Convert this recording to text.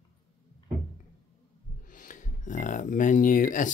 Menu,